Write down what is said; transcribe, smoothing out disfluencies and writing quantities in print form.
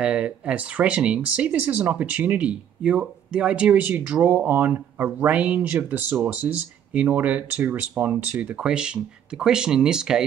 as threatening. See this as an opportunity. The idea is you draw on a range of the sources in order to respond to the question. The question in this case